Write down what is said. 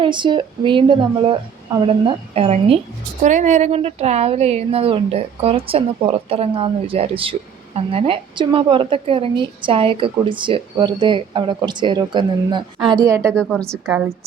കഴിച്ച് വീണ്ടും നമ്മൾ അവിടെ നിന്ന് ഇറങ്ങി. കുറേ നേരം കൊണ്ട് ട്രാവൽ ചെയ്യുന്നത് കൊണ്ട് കുറച്ചൊന്ന് പുറത്തിറങ്ങാമെന്ന് വിചാരിച്ചു. അങ്ങനെ ചുമ്മാ പുറത്തൊക്കെ ഇറങ്ങി ചായയൊക്കെ കുടിച്ച് വെറുതെ അവിടെ കുറച്ച് നേരമൊക്കെ നിന്ന് ആദ്യമായിട്ടൊക്കെ കുറച്ച് കളിച്ച്.